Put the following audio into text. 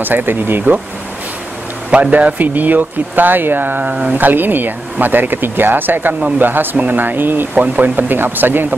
Saya Teddy Diego. Pada video kita yang kali ini ya, materi ketiga, saya akan membahas mengenai poin-poin penting apa saja yang